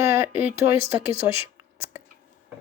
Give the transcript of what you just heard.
To jest takie coś.